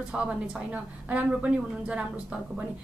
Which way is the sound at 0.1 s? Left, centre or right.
Centre.